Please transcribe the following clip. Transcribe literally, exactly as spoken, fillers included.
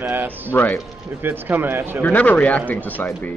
Ass. Right. If it's coming at you. You're never reacting to side B.